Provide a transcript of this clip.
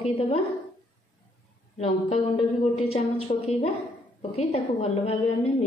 ପକାଇଦେବା। ଲଙ୍କା ଗୁଣ୍ଡ ବି 1 ଚାମଚ ପକାଇବା। ପକାଇ ତାକୁ ଭଲ ଭାବେ ଆମେ।